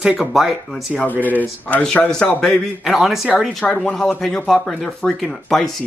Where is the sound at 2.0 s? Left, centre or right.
Centre.